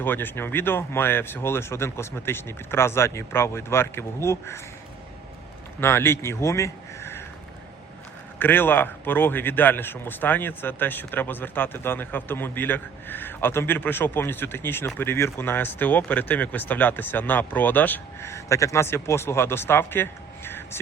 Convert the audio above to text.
Сьогоднішньому відео має всього лише один косметичний підкрас задньої правої дверки в углу на літній гумі. Крила, пороги в ідеальнішому стані. Це те, що треба звертати в даних автомобілях. Автомобіль пройшов повністю технічну перевірку на СТО перед тим, як виставлятися на продаж. Так як в нас є послуга доставки.